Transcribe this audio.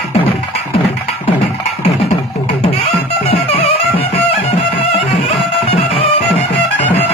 (no speech)